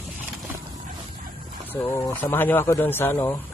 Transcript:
So, samahan niyo ako doon sa ano.